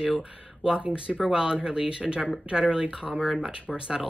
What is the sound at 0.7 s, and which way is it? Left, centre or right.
Speech, right.